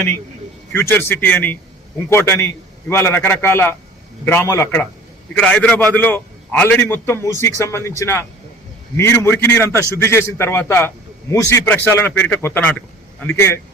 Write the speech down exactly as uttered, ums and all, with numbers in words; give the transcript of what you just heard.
అని, future city అని, ఇంకోటని, ఇవాళ రకరకాల డ్రామాలు అక్కడ. ఇక్కడ హైదరాబాద్ లో ఆల్రెడీ మొత్తం మూసీకి సంబంధించిన నీరు, మురికి నీరంతా శుద్ధి చేసిన తర్వాత మూసీ ప్రక్షాళన పేరిట కొత్త నాటకం. అందుకే.